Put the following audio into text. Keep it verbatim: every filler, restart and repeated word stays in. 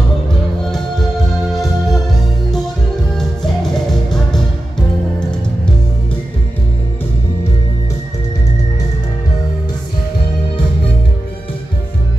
모른 채 간다는.